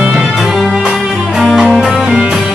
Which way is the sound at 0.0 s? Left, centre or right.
Right.